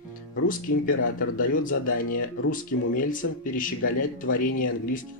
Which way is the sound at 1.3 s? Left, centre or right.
Left.